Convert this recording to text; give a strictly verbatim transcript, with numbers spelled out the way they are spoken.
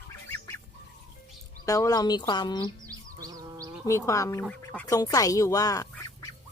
แล้วเรามีความ มีความสงสัยอยู่ว่า